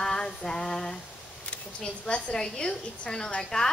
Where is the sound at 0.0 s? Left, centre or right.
Centre.